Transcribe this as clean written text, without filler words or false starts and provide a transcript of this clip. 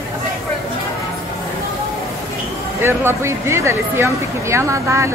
Ir labai didelis, ėjom tik į vieną dalį.